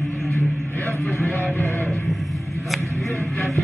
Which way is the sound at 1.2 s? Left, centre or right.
Left.